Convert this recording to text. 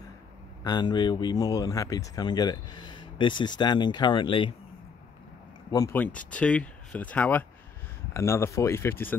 and we will be more than happy to come and get it. This is standing currently 1.2 for the tower, another 40-50